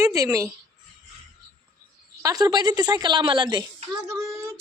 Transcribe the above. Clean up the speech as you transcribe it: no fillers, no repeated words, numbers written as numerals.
देते मी. 5 रुपये देते, सायकल आम्हाला दे. मग.